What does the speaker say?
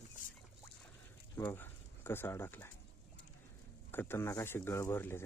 बघा कसा अडकलाय, खतरनाक असे गळ भरले.